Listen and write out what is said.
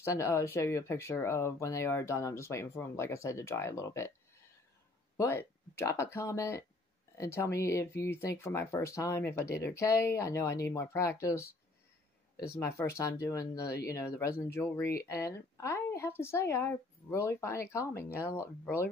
show you a picture of when they are done. I'm just waiting for them, like I said, to dry a little bit. But drop a comment and tell me if you think for my first time, if I did okay. I know I need more practice. This is my first time doing the resin jewelry, and I have to say I really find it calming. I really